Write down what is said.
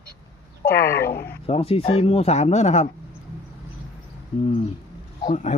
จ้า 244 หมู่ 3 เด้อนะครับ ให้